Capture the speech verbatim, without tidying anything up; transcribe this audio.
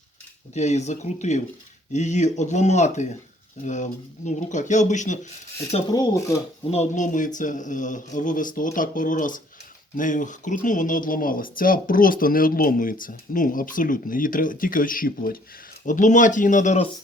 От я її закрутив, її одламати е, ну, в руках. Я обично, ця проволока, вона одломується е, А В В сто. Отак пару раз нею крутнув, вона одламалась. Ця просто не одломується. Ну, абсолютно. Її треба тільки ощіпувати. Одломати її треба раз.